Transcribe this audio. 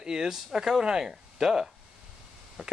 Is a coat hanger. Duh.